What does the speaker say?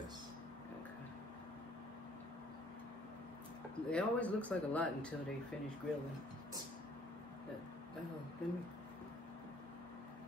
Yes. Okay. It always looks like a lot until they finish grilling. Oh, let me.